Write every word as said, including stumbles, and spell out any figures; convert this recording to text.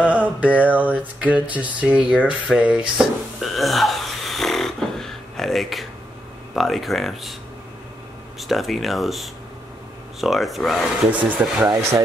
Oh, Bill, it's good to see your face. Ugh. Headache, body cramps, stuffy nose, sore throat. This is the price I